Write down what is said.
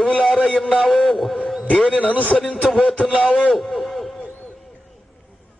చెవులారా విన్నావో, దేనిని అనుసరించబోతున్నావో.